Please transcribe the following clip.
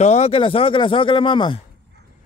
Zóquela, zóquela, zóquela, mamá.